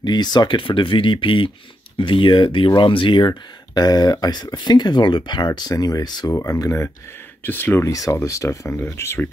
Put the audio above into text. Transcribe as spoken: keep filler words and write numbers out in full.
The socket for the V D P, the, uh, the ROMs here. Uh, I, th I think I have all the parts anyway, so I'm gonna just slowly solder stuff and uh, just